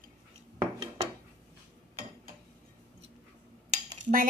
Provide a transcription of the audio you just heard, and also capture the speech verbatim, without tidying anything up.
Banana.